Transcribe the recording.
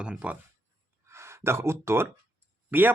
পদ। দেখো উত্তর, ক্রিয়া।